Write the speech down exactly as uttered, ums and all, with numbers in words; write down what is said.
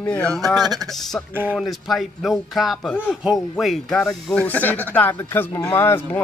Yeah, ma, suck on this pipe, no copper. Whole way, gotta go see the doctor cause my mind's blown.